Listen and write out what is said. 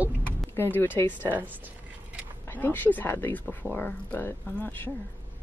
I'm gonna do a taste test. I think she's had these before, but I'm not sure.